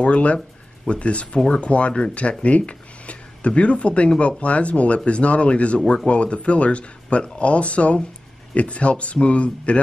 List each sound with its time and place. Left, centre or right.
0.0 s speech: left